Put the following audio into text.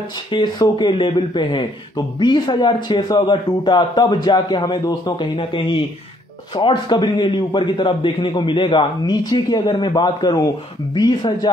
600 के लेवल पे हैं। तो 20,600 अगर टूटा तब जाके हमें दोस्तों कहीं ना कहीं shorts covering rally ऊपर की तरफ देखने को मिलेगा। नीचे की अगर मैं बात करूं 20,000।